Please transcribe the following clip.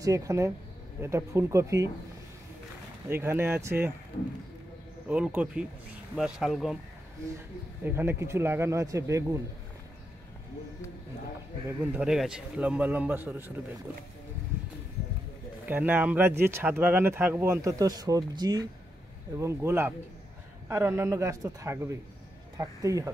এখানে এটা ফুলকপি, এখানে আছে ওলকপি বা শালগম, এখানে কিছু লাগানো আছে বেগুন, বেগুন ধরে গেছে, লম্বা লম্বা সরু সরু বেগুন। কেন আমরা যে ছাদ বাগানে থাকবো অন্তত সবজি এবং গোলাপ আর অন্যান্য গাছ তো থাকবেই, থাকতেই হবে।